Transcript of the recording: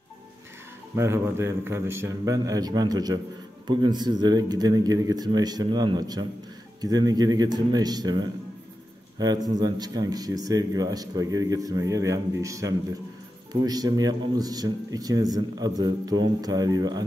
Merhaba değerli kardeşlerim, ben Ercüment Hoca. Bugün sizlere gideni geri getirme işlemini anlatacağım. Gideni geri getirme işlemi, hayatınızdan çıkan kişiyi sevgi ve aşkla geri getirmeye yarayan bir işlemdir. Bu işlemi yapmamız için ikinizin adı, doğum tarihi ve